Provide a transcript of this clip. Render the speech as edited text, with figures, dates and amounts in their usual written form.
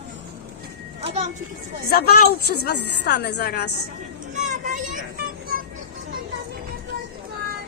Zawału przez was dostanę zaraz. Mama, ja tak.